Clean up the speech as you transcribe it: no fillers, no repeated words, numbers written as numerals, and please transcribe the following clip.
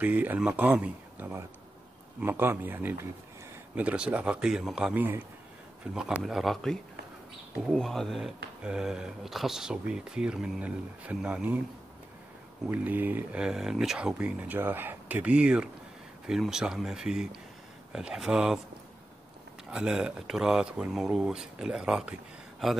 المقامي، طبعا مقامي يعني المدرسة العراقية المقامية في المقام العراقي، وهو هذا تخصصوا به كثير من الفنانين واللي نجحوا به نجاح كبير في المساهمة في الحفاظ على التراث والموروث العراقي. هذا.